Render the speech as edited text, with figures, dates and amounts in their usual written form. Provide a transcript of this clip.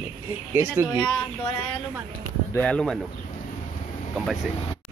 কেছটো কি? দয়ালু মানুহ। দয়ালু মানুহ, গম পাইছে।